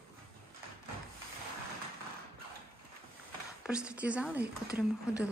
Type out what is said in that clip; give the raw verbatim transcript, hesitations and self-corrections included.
Просто ті зали, котрі ми ходили.